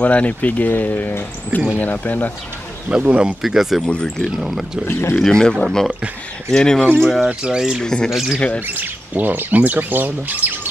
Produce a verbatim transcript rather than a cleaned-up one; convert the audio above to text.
Mbona nipige mtu mwenye napenda? Labda unampiga sehemu zingine, unajua, you, you never know. Hiyo ni mambo ya watu wawili, si unajua. Wow, mmekaa for how long?